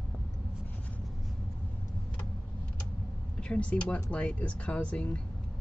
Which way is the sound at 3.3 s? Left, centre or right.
Centre.